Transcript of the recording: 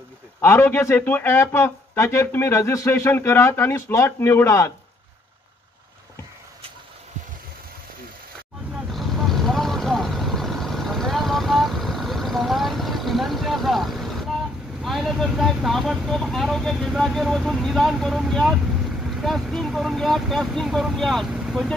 Aarogya Setu app ताचेर तुमी registration करात आनी स्लॉट निवडात. सगळ्या लोकांक एक विनंती आसा, आयले जर जाय ताबडतोब आरोग्य केंद्राचेर वचून निदान करून घेयात, टेस्टिंग करून घेयात, टेस्टिंग करून घेयात. खंयचे.